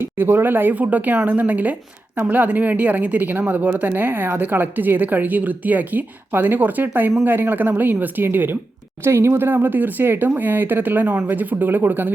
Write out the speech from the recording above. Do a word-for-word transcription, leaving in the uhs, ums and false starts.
ഇതുപോലുള്ള ലൈവ് ഫുഡൊക്കെ ആണെന്നുണ്ടെങ്കിൽ നമ്മൾ അതിന് വേണ്ടി ഇറങ്ങിത്തിരിക്കണം. അതുപോലെ തന്നെ അത് കളക്ട് ചെയ്ത് കഴുകി വൃത്തിയാക്കി, അപ്പോൾ അതിന് കുറച്ച് ടൈമും കാര്യങ്ങളൊക്കെ നമ്മൾ ഇൻവെസ്റ്റ് ചെയ്യേണ്ടി വരും. പക്ഷേ ഇനി മുതൽ നമ്മൾ തീർച്ചയായിട്ടും ഇത്തരത്തിലുള്ള നോൺ വെജ് ഫുഡുകൾ കൊടുക്കാമെന്ന്.